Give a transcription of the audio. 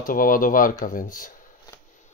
Ładowarka, więc.